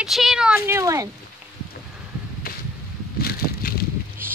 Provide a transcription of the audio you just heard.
Channel I'm doing.